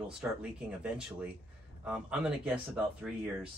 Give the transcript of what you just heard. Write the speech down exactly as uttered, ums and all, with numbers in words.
It'll start leaking eventually. Um, I'm gonna guess about three years.